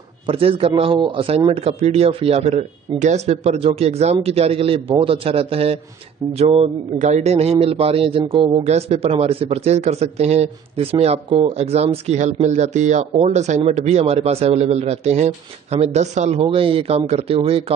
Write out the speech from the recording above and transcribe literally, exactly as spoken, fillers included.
Purchase करना हो assignment का P D F या फिर गैस पेपर, जो कि एग्ज़ाम की तैयारी के लिए बहुत अच्छा रहता है, जो गाइडें नहीं मिल पा रही हैं जिनको, वो गैस पेपर हमारे से परचेज़ कर सकते हैं, जिसमें आपको एग्ज़ाम्स की हेल्प मिल जाती है, या ओल्ड असाइनमेंट भी हमारे पास अवेलेबल रहते हैं। हमें दस साल हो गए ये काम करते हुए।